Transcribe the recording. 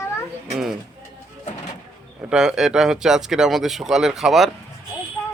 এটা হচ্ছে আজকের আমাদের সকালের খাবার।